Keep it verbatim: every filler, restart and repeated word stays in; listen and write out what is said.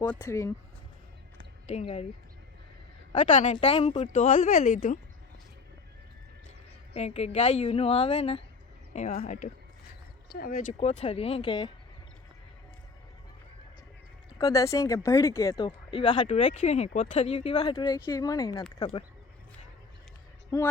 કોથરીને ટીંગાડી. અટાણે ટાઈમ પૂરતું હલવે લીધું, કેમ કે ગાયું ન આવે ને એવા હાટું. હવે હજુ કોથરી કે કદાચ એમ કે ભડકે તો એવા હાટું રાખ્યું હે, કોથરિયું કેવા હાટું રાખ્યું એ મને નથી ખબર. હું.